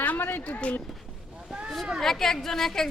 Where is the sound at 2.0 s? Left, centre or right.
Centre.